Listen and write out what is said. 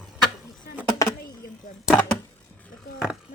สั้นก็ไม่เอียงเกินไป แล้วก็ไม